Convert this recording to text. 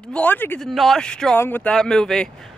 Logic is not strong with that movie.